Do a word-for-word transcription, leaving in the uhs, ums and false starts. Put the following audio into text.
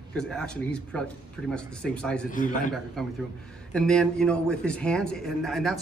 'Cause actually he's pretty much the same size as me, linebacker coming through. And then, you know, with his hands, and, and that's